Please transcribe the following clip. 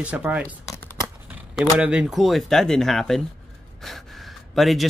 Surprised. It would have been cool if that didn't happen. But it just